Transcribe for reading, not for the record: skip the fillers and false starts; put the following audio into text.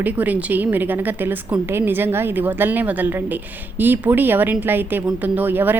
పొడి గురించి మీరు కనుక తెలుసుకుంటే నిజంగా ఇది వదలనే వదలరండి. ఈ పొడి ఎవరింట్లో అయితే ఉంటుందో, ఎవరు